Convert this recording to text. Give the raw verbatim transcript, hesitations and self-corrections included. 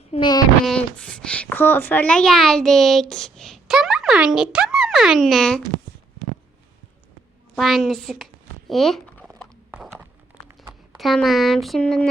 Mehmet, kuaföre geldik. Tamam anne, tamam anne. Bu annesi. İyi. Tamam, şimdi.